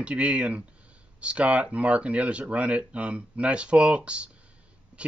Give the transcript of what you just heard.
MTB and Scott and Mark and the others that run it. Nice folks.